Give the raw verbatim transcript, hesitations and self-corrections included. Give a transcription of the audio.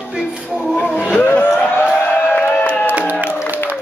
Before.